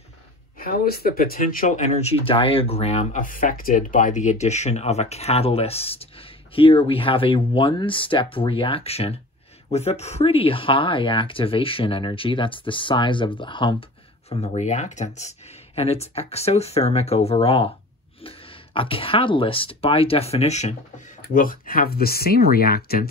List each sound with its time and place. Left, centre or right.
0.6 s speech: left